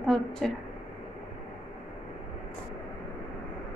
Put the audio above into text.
হচ্ছে।